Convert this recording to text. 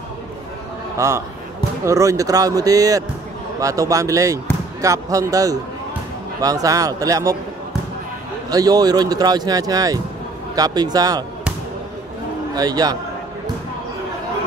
អរុញទៅក្រោយមួយទៀតបាទទៅបានពីលេងកាប់ហឹងទៅបាងសាលតម្លាក់មុខអាយយរុញទៅក្រោយឆ្ងាយឆ្ងាយកាប់ពីសាលអាយ៉ា។